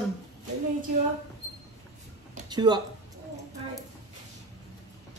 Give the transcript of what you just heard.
Lấy ly chưa? Chưa. Hai.